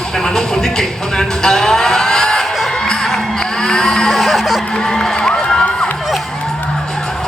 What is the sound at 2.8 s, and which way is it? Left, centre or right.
Music, centre.